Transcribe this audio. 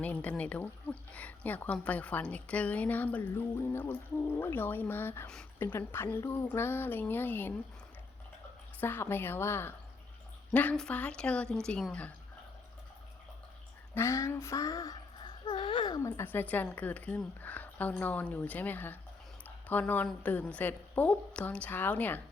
ในอินเทอร์เน็ตโอ้ยเนี่ยความใฝ่ฝันอยากเจอนี่นะบอลลูนนี่นะโอ้ยลอยมาเป็นพันๆลูกนะอะไรเงี้ยเห็น ทราบไหมคะว่า นางฟ้าเจอจริง ๆ ค่ะ นางฟ้า มันอัศจรรย์เกิดขึ้น เรานอนอยู่ใช่ไหมคะ พอนอนตื่นเสร็จปุ๊บตอนเช้าเนี่ย